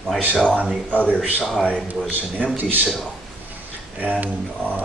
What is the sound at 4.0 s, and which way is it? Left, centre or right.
Speech, right.